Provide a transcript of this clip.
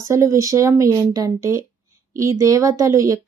అసలు విషయం ఏంటంటే ఈ దేవతలు.